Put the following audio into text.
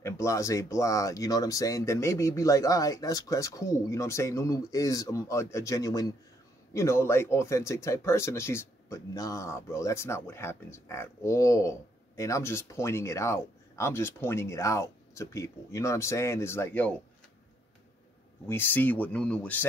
And blah, blah, you know what I'm saying? Then maybe it'd be like, all right, that's cool. You know what I'm saying? Nunu is a genuine, you know, like authentic type person. And she's, but nah, bro, that's not what happens at all. And I'm just pointing it out. I'm just pointing it out to people. You know what I'm saying? It's like, yo, we see what Nunu was saying.